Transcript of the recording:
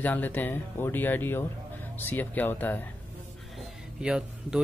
जान लेते हैं ODID और CF क्या होता है। यह दो।